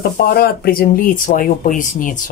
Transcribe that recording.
Аппарат приземлить свою поясницу.